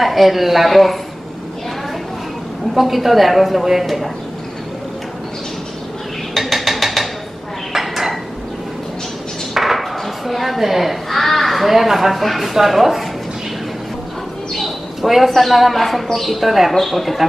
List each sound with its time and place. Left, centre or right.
0.0 s speech: centre
2.7 s speech: centre
6.3 s a sound: centre
7.7 s dishes: centre
9.5 s a sound: centre
10.6 s speech: centre
11.1 s speech: centre
15.0 s speech: centre